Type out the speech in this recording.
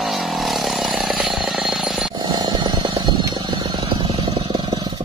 (no speech)